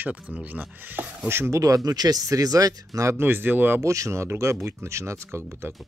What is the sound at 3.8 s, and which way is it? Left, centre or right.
Speech, right.